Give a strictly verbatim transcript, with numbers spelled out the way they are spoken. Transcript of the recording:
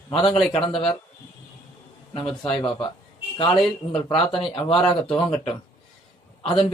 மதங்களை கடந்தவர் நமது சாய்பாபா. காலையில் உங்கள் பிரார்த்தனை அவ்வாறாக துவங்கட்டும். அதன்.